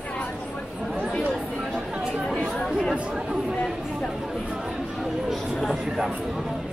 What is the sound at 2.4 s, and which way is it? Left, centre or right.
Chatter, centre.